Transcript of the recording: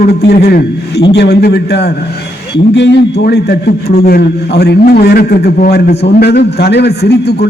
கொடுத்தீர்கள், இங்கே வந்து விட்டார், இங்கேயும் தோளை தட்டு கொடுங்கள், அவர் இன்னும் உயரத்திற்கு போவார் என்று சொன்னதும் தலைவர் சிரித்துக் கொண்டு.